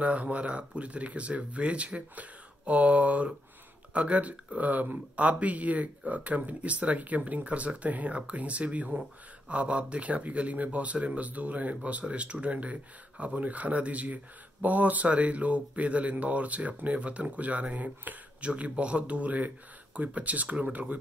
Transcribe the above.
हमारा पूरी तरीके से वेज है। और अगर आप भी ये कैंपेनिंग, इस तरह की कैंपेनिंग कर सकते हैं, आप कहीं से भी हों, आप देखें आपकी गली में बहुत सारे मज़दूर हैं, बहुत सारे स्टूडेंट हैं, आप उन्हें खाना दीजिए। बहुत सारे लोग पैदल इंदौर से अपने वतन को जा रहे हैं जो कि बहुत दूर है, कोई 25 किलोमीटर, कोई।